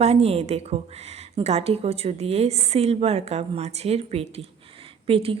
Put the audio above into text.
বানিয়ে দেখো গাটি কচু দিয়ে সিলভার কাপ মাছের পেটি। পেটি।